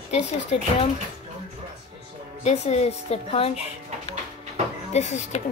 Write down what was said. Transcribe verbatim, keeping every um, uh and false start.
This is the jump. This is the punch. This is the